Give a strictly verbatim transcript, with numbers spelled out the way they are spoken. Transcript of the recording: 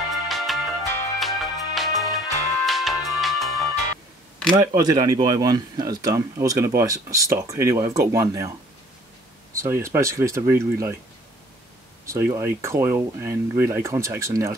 No, I did only buy one. That was dumb. I was gonna buy stock. Anyway, I've got one now. So yes, basically it's the reed relay. So you've got a coil and relay contacts in now.